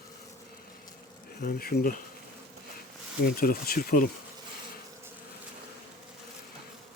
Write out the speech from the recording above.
Yani şunu da ön tarafa çırpalım.